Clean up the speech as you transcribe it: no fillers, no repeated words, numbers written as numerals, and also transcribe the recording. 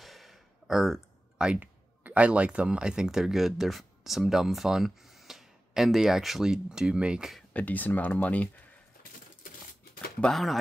are, I like them. I think they're good. They're some dumb fun, and they actually do make a decent amount of money. But I don't know.